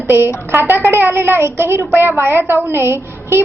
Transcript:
ते खात्याकडे आलेला एकही रुपया वाया जाऊ नये ही.